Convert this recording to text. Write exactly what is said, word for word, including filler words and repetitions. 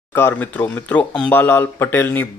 નમસ્કાર મિત્રો મિત્રો અંબાલાલ પટેલની.